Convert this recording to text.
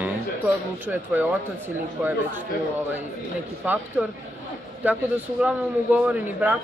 To odlučuje tvoj otac ili ko je već tu neki faktor. Tako da su uglavnom ugovoreni brakovi.